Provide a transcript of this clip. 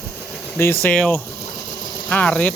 ดีเซล 5 ลิตร